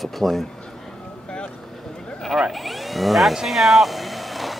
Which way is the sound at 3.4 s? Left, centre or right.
Centre.